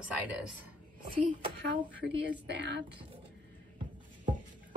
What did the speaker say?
Side is. See, how pretty is that?